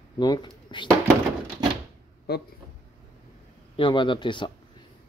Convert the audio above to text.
Donc, hop, et on va adapter ça.